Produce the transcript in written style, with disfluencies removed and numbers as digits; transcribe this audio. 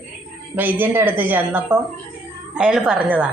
വൈദ്യന്റെ അടുത്ത് ചെന്നപ്പം അയാൾ പറഞ്ഞതാണ്.